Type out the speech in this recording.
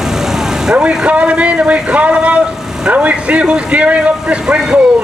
And we call him in and we call him out and we see who's gearing up the sprint home.